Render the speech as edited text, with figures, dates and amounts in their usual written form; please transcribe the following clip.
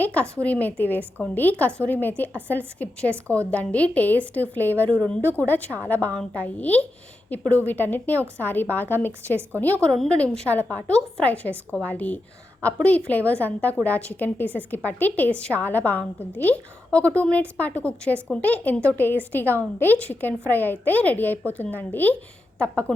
కసూరి మేతి వేసుకోండి. కసూరి మేతి అసలు స్కిప్ చేసుకోవద్దండి. టేస్ట్, ఫ్లేవరు రెండు కూడా చాలా బాగుంటాయి. ఇప్పుడు వీటన్నిటిని ఒకసారి బాగా మిక్స్ చేసుకొని ఒక 2 నిమిషాల పాటు ఫ్రై చేసుకోవాలి. అప్పుడు ఈ ఫ్లేవర్స్ అంతా కూడా చికెన్ పీసెస్కి పట్టి టేస్ట్ చాలా బాగుంటుంది. ఒక 2 మినిట్స్ పాటు కుక్ చేసుకుంటే ఎంతో టేస్టీగా ఉండే చికెన్ ఫ్రై అయితే రెడీ అయిపోతుందండి. తప్పకుండా.